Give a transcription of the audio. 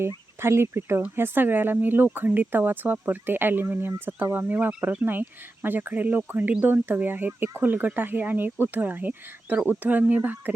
थालीपीठं ह्या सगळ्याला मी लोखंडी तवाच वापरते. ॲल्युमिनियमचा तवा मी वापरत नाही. माझ्याकडे लोखंडी दोन तवे आहेत, एक खोलगट आहे आणि एक उथळ आहे. तर उथळ मी भाकरी.